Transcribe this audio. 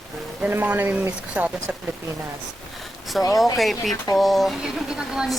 Yan ang mga namimiss ko sa atin sa Pilipinas. So, okay, people.